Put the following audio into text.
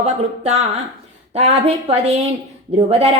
ക്ലുപ്താ താഭിഃ പദീൻ Drupada.